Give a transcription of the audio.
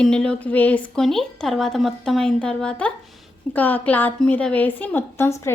గిన్నెలోకి వేసుకొని తర్వాత మొత్తం అయిన తర్వాత ఇంకా క్లాత్ మీద వేసి మొత్తం స్ప్రెడ్.